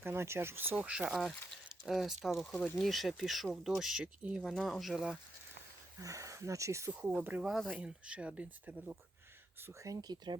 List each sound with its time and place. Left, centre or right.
0.0 s speech: right
0.8 s speech: centre
1.1 s speech: centre
2.5 s speech: centre
2.7 s speech: centre
4.2 s speech: centre
4.4 s speech: centre
6.0 s speech: right
7.2 s speech: right
7.4 s speech: centre
7.8 s speech: centre
9.8 s speech: right